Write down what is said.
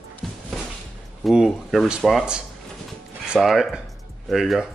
Ooh, good response. Side. There you go.